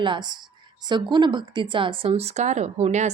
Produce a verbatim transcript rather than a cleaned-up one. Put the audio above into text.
सगुण भक्तीचा संस्कार होण्यास.